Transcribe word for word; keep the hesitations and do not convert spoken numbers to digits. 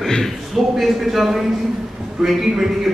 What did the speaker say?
Slow pace पे चल रही थी। ट्वेंटी ट्वेंटी के।